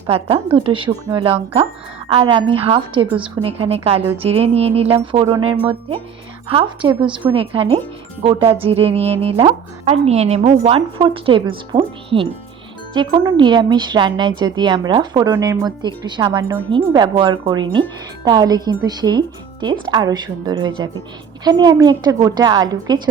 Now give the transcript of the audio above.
পাতা, দুটো শুকনো লঙ্কা, আর আমি half table spoon এখানে কালো জিরে নিয়ে নিলাম ফোড়নের মধ্যে। Half table spoon এখানে গোটা জিরে নিয়ে নিলাম, আর নিয়ে নেব 1/4 টেবিল স্পুন হিং। যে কোনো নিরামিষ রান্নায় যদি আমরা ফোড়নের মধ্যে একটু সামান্য হিং ব্যবহার করিনি, তাহলে কিন্তু সেই টেস্ট আরও সুন্দর হয়ে যাবে। এখানে আমি একটা গোটা আলুকে